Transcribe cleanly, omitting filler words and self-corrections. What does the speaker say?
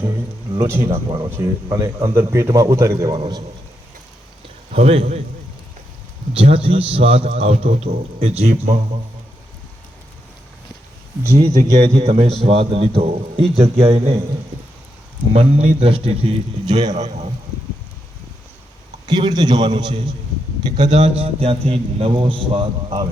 લૂછી નાખવાનો છે અને અંદર પેટમાં ઉતારી દેવાનો છે. હવે જ્યાંથી સ્વાદ આવતો હતો એ જીભમાં જે જગ્યાએથી તમે સ્વાદ લીધો એ જગ્યાએને મનની દ્રષ્ટિથી જોયા રાખો. કેવી રીતે જોવાનું છે કે કદાચ ત્યાંથી નવો સ્વાદ આવે.